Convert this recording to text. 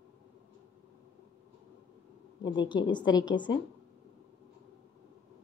ये देखिए इस तरीके से।